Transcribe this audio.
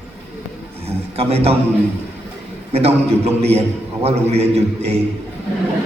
นะฮะก็ไม่ต้องหยุดโรงเรียน เพราะว่าโรงเรียนหยุดเอง